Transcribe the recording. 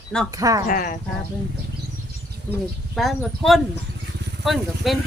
เนาะ ค่ะ ค่ะ ปลาเป็น นี่ปลาเป็นคน คนก็เป็น